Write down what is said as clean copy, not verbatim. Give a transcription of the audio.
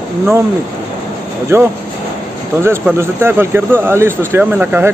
Económico. ¿O yo? Entonces, cuando usted tenga cualquier duda, listo, escríbame en la caja de